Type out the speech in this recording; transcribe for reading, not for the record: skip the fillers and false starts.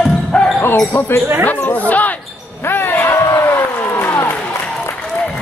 Uh-oh, pump it. Hello. Shot! Hey!